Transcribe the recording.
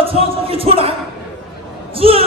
车子一出来，日。